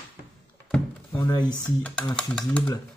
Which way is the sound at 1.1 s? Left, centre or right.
Left.